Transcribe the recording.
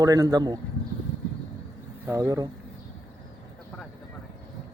Kulay ng damo. Tower oh.